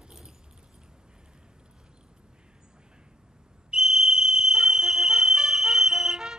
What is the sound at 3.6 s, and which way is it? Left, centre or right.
Whistle, centre.